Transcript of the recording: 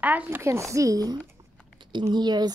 As you can see, in here is